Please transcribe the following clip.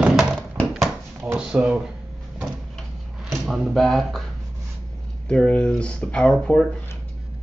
Also, on the back, there is the power port.